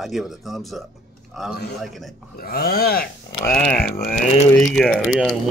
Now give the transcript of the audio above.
I give it a thumbs up. I'm liking it. All right, here we go. We got.